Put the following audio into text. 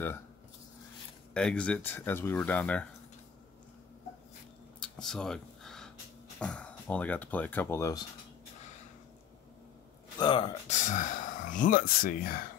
To exit as we were down there. So I only got to play a couple of those. All right, let's see.